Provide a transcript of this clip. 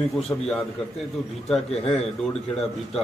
को सब याद करते हैं तो भीटा के हैं, डोडखेड़ा भीटा।